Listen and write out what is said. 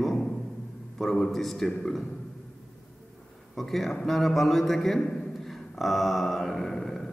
পরবর্তী স্টেপগুলো। ওকে, আপনারা ভালোই থাকেন আর।